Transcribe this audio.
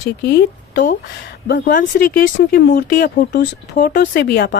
की, तो भगवान श्री कृष्ण की मूर्ति या फोटो से भी आप।